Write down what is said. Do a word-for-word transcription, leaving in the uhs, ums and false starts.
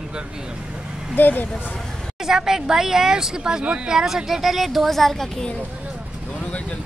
दे दे बस। यहाँ पे एक भाई है, उसके पास बहुत प्यारा सा टेटल है, दो हज़ार का खेल है। दोनों का।